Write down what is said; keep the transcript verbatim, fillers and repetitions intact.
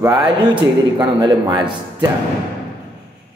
Value ചെയ്തിരിക്കണം എന്നുള്ളത് മസ്റ്റാണ്.